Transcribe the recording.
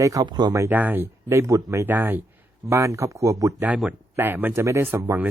ได้ครอบครัวไม่ได้ ได้บุตรไม่ได้ บ้านครอบครัวบุตรได้หมด แต่มันจะไม่ได้สมหวังใน